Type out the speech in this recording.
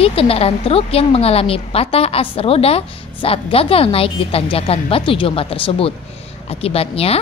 Kendaraan truk yang mengalami patah as roda saat gagal naik di tanjakan Batu Jomba tersebut. Akibatnya,